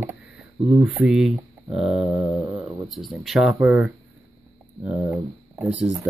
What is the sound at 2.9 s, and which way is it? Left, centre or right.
Speech, centre.